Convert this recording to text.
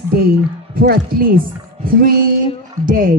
Day for at least 3 days.